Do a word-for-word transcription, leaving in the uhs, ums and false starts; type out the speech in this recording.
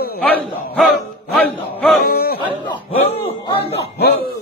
Allah, Allah, Allah, Allah.